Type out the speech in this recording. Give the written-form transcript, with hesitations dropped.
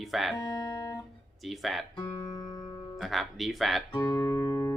Flat G flat นะครับ D flat.